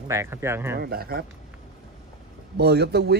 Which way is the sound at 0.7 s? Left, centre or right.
Right.